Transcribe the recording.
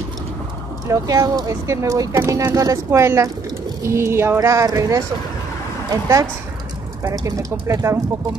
Lo que hago es que me voy caminando a la escuela y ahora regreso en taxi para que me completara un poco.